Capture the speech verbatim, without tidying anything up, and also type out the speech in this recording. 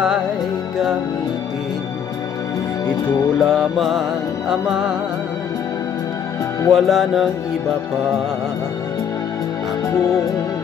Ay gamitin ito lamang, Ama, wala nang iba pa akong.